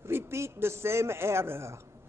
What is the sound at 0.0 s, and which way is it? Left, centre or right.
A man's voice, right.